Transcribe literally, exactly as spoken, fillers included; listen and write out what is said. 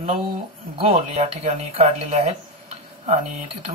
नऊ गोल या ठिकाणी काढलेले आहेत आणि ते तुम्ही.